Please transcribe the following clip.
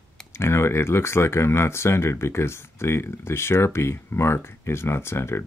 I know it looks like I'm not centered because the Sharpie mark is not centered.